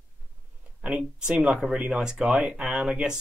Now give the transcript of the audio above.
And he seemed like a really nice guy, and I guess